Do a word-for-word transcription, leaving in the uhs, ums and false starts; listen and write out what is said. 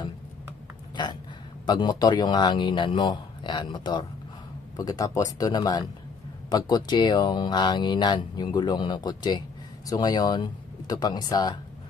Yan. Pag motor yung hanginan mo. Yan, motor. Pagkatapos ito naman, pag kotse yung hanginan, yung gulong ng kotse. So ngayon, ito pang isa.